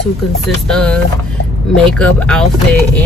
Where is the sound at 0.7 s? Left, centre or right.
Centre.